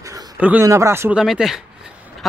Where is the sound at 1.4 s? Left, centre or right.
Centre.